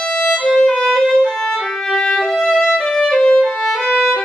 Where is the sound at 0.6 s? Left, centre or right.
Centre.